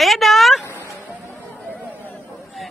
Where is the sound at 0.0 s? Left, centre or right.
Centre.